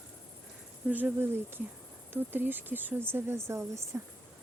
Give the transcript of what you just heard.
Дуже великі. Тут трішки щось зав'язалося.